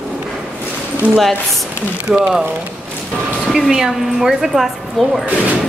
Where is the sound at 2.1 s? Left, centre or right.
Centre.